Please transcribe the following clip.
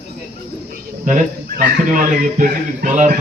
సరే, కంపెనీ వాళ్ళకి చెప్పేసి మీకు సోలార్.